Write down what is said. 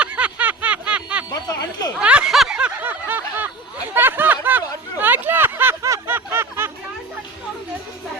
బట్ట అంట్లు. అట్లా.